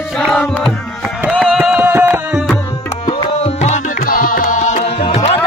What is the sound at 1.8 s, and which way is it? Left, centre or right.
Music, right.